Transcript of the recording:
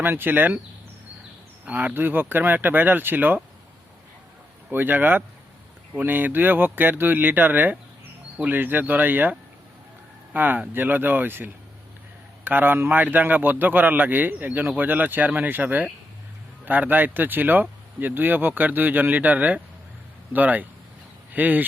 ছিলেন, আর দুই পক্ষের মধ্যে একটা ভেজাল ছিল ওই জায়গাত। উনি দুই পক্ষের দুই লিটারে পুলিশদের ধরাইয়া, হ্যাঁ, জেল দেওয়া হয়েছিল। কারণ মাইর দাঙ্গা বদ্ধ করার লাগে একজন উপজেলা চেয়ারম্যান হিসাবে তার দায়িত্ব ছিল যে দুই পক্ষের দুইজন লিডারে ধরাই। সেই।